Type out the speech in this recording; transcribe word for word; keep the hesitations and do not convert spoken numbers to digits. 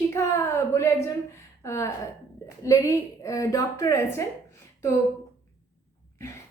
শিখা বলে একজন lady doctor আছেন, তো।